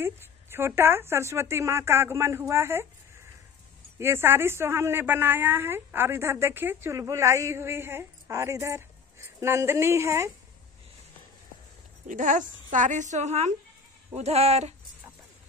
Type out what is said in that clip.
छोटा सरस्वती माँ का आगमन हुआ है। ये सारी सोहम ने बनाया है। और इधर देखिए चुलबुल आई हुई है और इधर नंदनी है, इधर सारी सोहम, उधर।